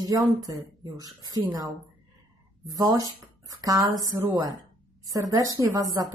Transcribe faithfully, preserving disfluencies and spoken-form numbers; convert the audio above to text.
Dziewiąty już finał WOŚP w Karlsruhe. Serdecznie Was zapraszam.